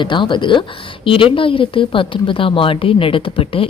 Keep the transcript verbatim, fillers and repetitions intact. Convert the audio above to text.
அதாவது இரண்டாயிரத்து பத்தொன்பதாம் ஆண்டு நடத்தப்பட்ட.